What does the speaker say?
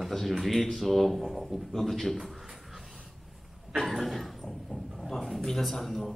Jiu-jitsu ou do tipo. まあ、皆さんの。